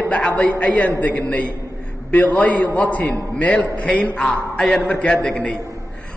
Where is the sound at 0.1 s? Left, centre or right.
Left.